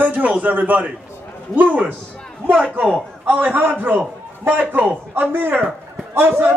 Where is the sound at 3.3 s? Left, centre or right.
Right.